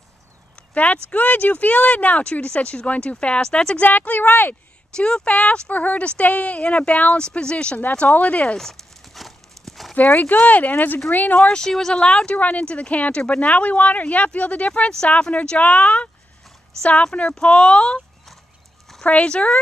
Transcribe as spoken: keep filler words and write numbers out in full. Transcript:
That's good. You feel it now. Trudy said she's going too fast. That's exactly right. Too fast for her to stay in a balanced position. That's all it is. Very good. And as a green horse, she was allowed to run into the canter. But now we want her, yeah, feel the difference? Soften her jaw, soften her poll, praise her.